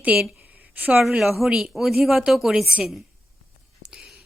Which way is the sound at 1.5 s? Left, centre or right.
Centre.